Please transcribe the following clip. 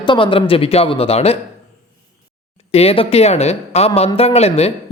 മന്ത്രം ജപിക്കാവുന്നതാണ്. ഏതൊക്കെയാണ് ആ മന്ത്രങ്ങളെന്ന്